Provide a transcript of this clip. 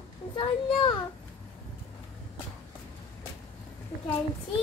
Sana. You can see.